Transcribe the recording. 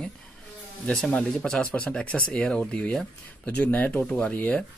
जैसे मान लीजिए 50% एक्सेस एयर और दी हुई है, तो जो नेट O2 आ रही है।